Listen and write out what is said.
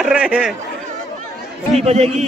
अरे बजेगी।